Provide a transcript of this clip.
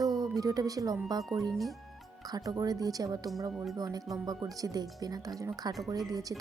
তো ভিডিওটা বেশি লম্বা করিনি, খাটো করে দিয়েছি। আবার তোমরা বলবে অনেক লম্বা করেছি, দেখবে না, তার জন্য খাটো করে দিয়েছি।